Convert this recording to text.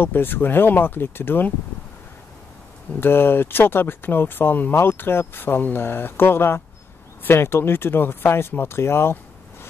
Is gewoon heel makkelijk te doen. De shot heb ik geknoopt van Moutrap van Korda. Vind ik tot nu toe nog het fijnste materiaal.